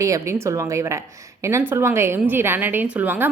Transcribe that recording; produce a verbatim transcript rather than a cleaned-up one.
அப்படின்னு சொல்லுவாங்க இவரை. என்னன்னு சொல்லுவாங்க? எம்ஜி ரானடேன்னு சொல்லுவாங்க.